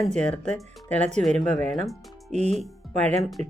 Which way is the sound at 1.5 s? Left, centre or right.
Right.